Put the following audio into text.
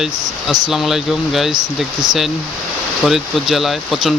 আসসালামু আলাইকুম গাইস, দেখতেছেন ফরিদপুর জেলায় প্রচণ্ড।